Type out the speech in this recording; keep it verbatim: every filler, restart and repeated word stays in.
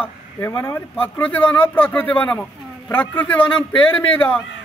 ఏమన్నా అది ప్రకృతి వనం, ప్రకృతి వనము, ప్రకృతి వనం పేరు మీద.